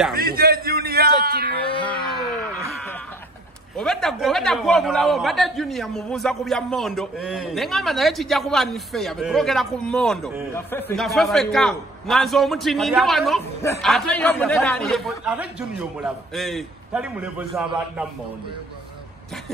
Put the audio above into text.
DJ Junior. Obedda gwobulawo, obadde Junior mubuuza ku bya Mondo, naye ngamba naye kijja kuba unfair bwe twogera ku Mondo nga ffeffeka, nga nze omutini ndi wano, ate ye omunene ali. Ate Junior omulaba tali mu level z'abannammonde.